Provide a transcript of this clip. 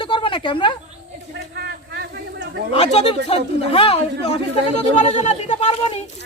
করবো নাকি আমরা? আর যদি হ্যাঁ অফিস থেকে যদি বলে যে না দিতে পারবো নি।